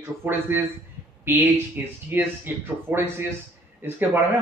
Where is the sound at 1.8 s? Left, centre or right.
Right.